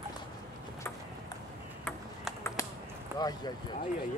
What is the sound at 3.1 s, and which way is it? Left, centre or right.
Speech, centre.